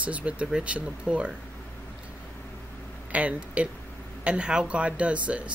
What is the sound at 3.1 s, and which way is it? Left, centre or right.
Speech, centre.